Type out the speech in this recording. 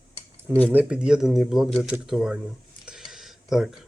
Ну, не під'єднаний блок детектування. Так.